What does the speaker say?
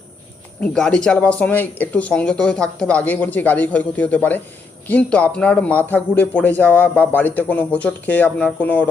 গাড়ি চালাবার সময় একটু সংযত হয়ে থাকতে হবে, আগেই বলেছি গাড়ির ক্ষয়ক্ষতি হতে পারে। কিন্তু আপনার মাথা ঘুরে পড়ে যাওয়া বা বাড়িতে কোনো হোঁচট খেয়ে আপনার কোনো